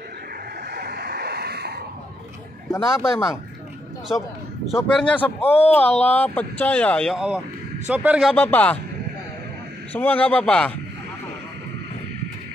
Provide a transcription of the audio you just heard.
Kenapa emang? Sopirnya oh Allah, pecah ya, ya Allah. Sopir nggak apa-apa? Semua nggak apa-apa?